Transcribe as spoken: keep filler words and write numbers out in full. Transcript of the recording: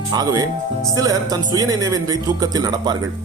ஆகவே சிலர் தன் சுயநினைவின்றி தூக்கத்தில் நடப்பார்கள்.